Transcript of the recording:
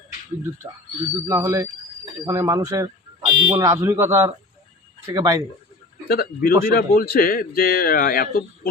বিদ্যুৎটা। বিদ্যুৎ না হলে ওখানে মানুষের জীবনের আধুনিকতার থেকে বাইরে। দাদা, বিরোধীরা বলছে যে এত।